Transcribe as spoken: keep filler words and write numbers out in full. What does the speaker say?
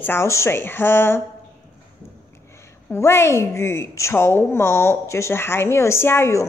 找水喝。未雨绸缪，就是还没有下雨，我。